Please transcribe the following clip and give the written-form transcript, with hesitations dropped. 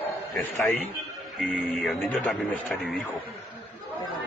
Está ahí y el niño también está heridico.